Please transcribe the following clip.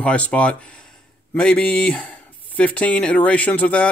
Highspot, maybe 15 iterations of that.